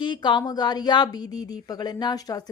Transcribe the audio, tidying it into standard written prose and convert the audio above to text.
ಕಾಮಗಾರಿಯ ಬೀದಿ ದೀಪಗಳನ್ನು ಶಾಸಕ.